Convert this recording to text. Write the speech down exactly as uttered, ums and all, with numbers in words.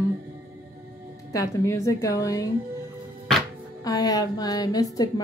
Got the music going. I have my Mystic